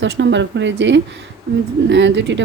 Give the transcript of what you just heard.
10 নম্বর ঘরে যেয়ে আমি দুটি।